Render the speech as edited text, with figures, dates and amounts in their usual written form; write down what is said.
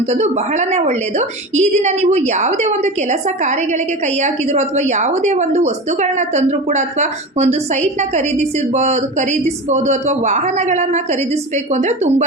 ಬಹಳನೇ ಒಳ್ಳೆಯದು. ಈ ದಿನ ನೀವು ಯಾವುದೇ ಒಂದು ಕೆಲಸ ಕಾರ್ಯಗಳಿಗೆ ಕೈ ಹಾಕಿದ್ರು ಅಥವಾ ಯಾವುದೇ ಒಂದು ವಸ್ತುಗಳನ್ನ ತಂದರೂ ಕೂಡ ಅಥವಾ ಒಂದು ಸೈಟ್ನ ಖರೀದಿಸ್ಬೋದು ಅಥವಾ ವಾಹನಗಳನ್ನು ಖರೀದಿಸಬೇಕು ಅಂದರೆ ತುಂಬ.